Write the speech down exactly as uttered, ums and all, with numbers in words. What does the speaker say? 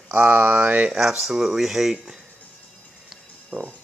I absolutely hate. Oh.